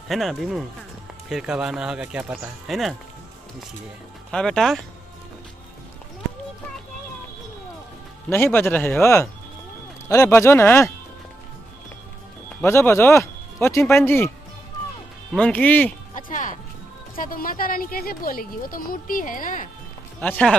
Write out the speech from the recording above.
है ना बीमू? फिर कब आना होगा क्या पता है ना, इसलिए। हाँ बेटा, नहीं बज रहे हो? अरे बजो ना, बजो बजो। ओ चिंपैंजी, मंकी। अच्छा अच्छा, तो माता रानी कैसे बोलेगी, वो तो मूर्ति है ना। अच्छा।